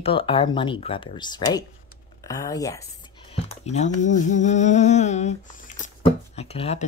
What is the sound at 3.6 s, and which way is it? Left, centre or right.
Speech, left.